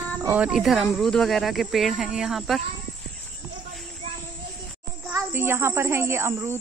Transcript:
और इधर अमरूद वगैरह के पेड़ हैं यहाँ पर। तो यहाँ पर है ये अमरूद।